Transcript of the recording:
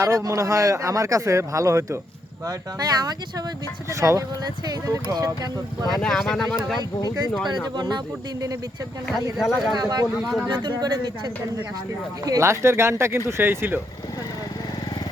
আরো মনে হয় আমার কাছে ভালো হতো। ভাই, আমাকে সবাই বিচ্ছেদের রানী বলেছে, এই জন্য বিচ্ছেদ গান বলার চেষ্টা মানে আমান করি। আমান গান সবাই রিকোয়েস্ট করে বহুদিন হয় না, যে বন্যাপুর দিন দিনে বিচ্ছেদ গান হারিয়ে যাচ্ছে, খালি খেলা গান আবার কলি টলি। নতুন করে বিচ্ছেদ গান নিয়ে আসতে। লাস্টের গানটা কিন্তু সেই ছিল। ধন্যবাদ ভাই।